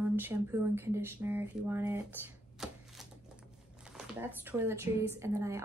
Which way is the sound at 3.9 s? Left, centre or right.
Centre.